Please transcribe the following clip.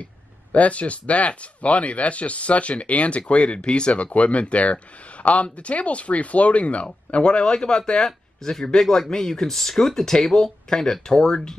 That's funny. That's just such an antiquated piece of equipment there. The table's free floating though. And what I like about that is if you're big like me, you can scoot the table kind of toward